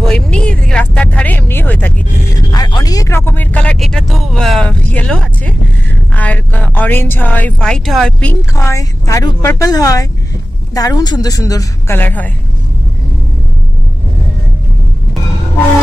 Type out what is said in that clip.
এমনি রাস্তার ধারে এমনি হয়ে থাকে। আর অনেক রকমের কালার, এটা তো ইয়েলো আছে, আর অরেঞ্জ হয়, হোয়াইট হয়, পিঙ্ক হয়, দারুণ পার্পল হয়, দারুণ সুন্দর সুন্দর কালার হয়।